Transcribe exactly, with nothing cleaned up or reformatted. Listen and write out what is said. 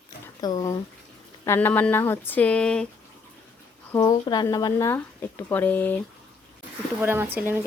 তো রান্না বান্না হচ্ছে, হোক রান্না বান্না, একটু পরে একটু পরে আমার ছেলে মেয়েকে।